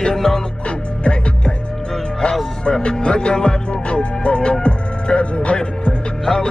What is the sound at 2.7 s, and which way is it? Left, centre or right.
Music, left.